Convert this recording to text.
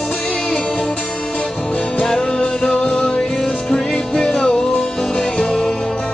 See, paranoia's creeping over me.